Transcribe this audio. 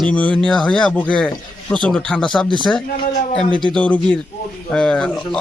Pneumonia হইয়া বুকে প্রচণ্ড ঠান্ডা চাপ দিছে। এমনিতেই তো রুগীর।